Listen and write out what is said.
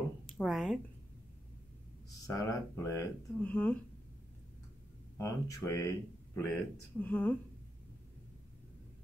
Right. Salad plate. Entree plate.